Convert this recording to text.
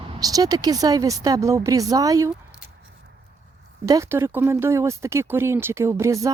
Ще такі зайві стебла обрізаю. Дехто рекомендує ось такі корінчики обрізати.